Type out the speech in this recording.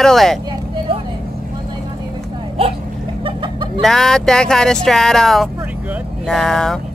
Straddle it. Yeah, sit on it. One leg on either side. Not that kind of straddle. Pretty good. No.